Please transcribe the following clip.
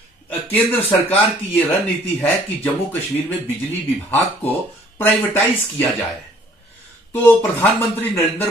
केंद्र सरकार की ये रणनीति है कि जम्मू कश्मीर में बिजली विभाग को प्राइवेटाइज किया जाए। तो प्रधानमंत्री नरेंद्र